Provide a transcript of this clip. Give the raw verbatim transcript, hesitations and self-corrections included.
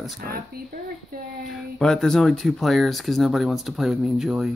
This card. Happy birthday. But there's only two players because nobody wants to play with me and Julie.